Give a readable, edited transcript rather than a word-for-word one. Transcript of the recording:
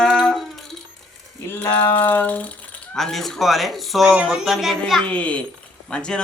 ఇలా అని తీసుకోవాలి. సో మొత్తానికి అయితే ఇది మంచిగా.